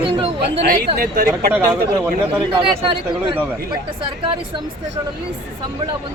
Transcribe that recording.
ತಿಂಗಳು 1ನೇ 5ನೇ ತಾರೀಕು ಪಟ್ ಅಂತ. 1ನೇ ತಾರೀಕು ಆಗೋ ಸಂಸ್ಥೆಗಳು ಇದಾವೆ. ಬಟ್ ಸರ್ಕಾರಿ ಸಂಸ್ಥೆಗಳಲ್ಲಿ ಸಂಬಳ.